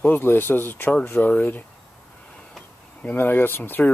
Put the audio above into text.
Supposedly it says it's charged already. And then I got some 3